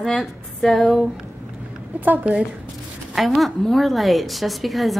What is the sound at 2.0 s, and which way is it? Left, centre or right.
Speech, right.